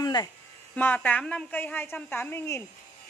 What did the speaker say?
Này, M8 5 cây 280.000.